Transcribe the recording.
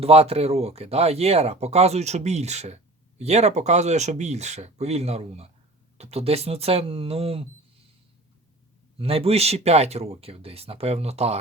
2-3 роки. Да? Єра показують, що більше. Єра показує, що більше. Повільна руна. Тобто десь, ну це, ну, найближчі 5 років десь, напевно, так.